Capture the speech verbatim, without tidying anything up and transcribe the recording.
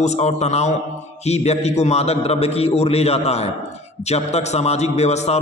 और तनाव ही व्यक्ति को मादक द्रव्य की ओर ले जाता है। जब तक सामाजिक व्यवस्था।